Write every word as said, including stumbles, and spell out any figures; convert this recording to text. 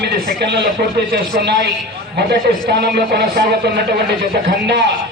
సెకండ్లలో పూర్తి చేసుకున్నాయి. మొదటి స్థానంలో కొనసాగుతున్నటువంటి జత కన్నా.